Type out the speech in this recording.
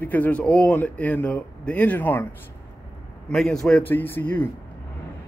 Because there's oil in the engine harness making its way up to ECU.